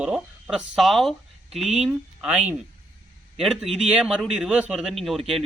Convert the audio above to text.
வரும். அப்புறம் சாவ் க்ளீம் ஐம் எடுத்து இது ஏன் மறுபடியும் ரிவர்ஸ் வருதுன்னு நீங்க ஒரு கேள்வி.